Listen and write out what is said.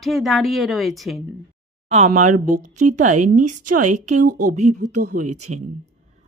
দাঁড়িয়ে রয়েছেন। আমার বক্তৃতায় নিশ্চয় কেউ অভিভূত হয়েছেন।